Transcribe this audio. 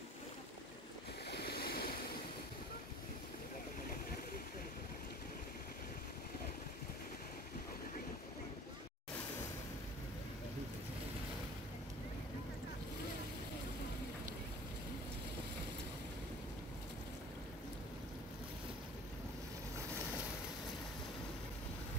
(no speech)